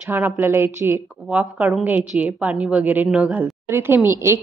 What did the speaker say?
छान आपल्याला याची एक वाफ काढून घ्यायची आहे, पाणी वगैरे न घालता. तर इथे मी 1